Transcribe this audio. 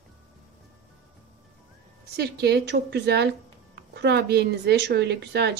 Sirke çok güzel kurabiyenize şöyle güzelce.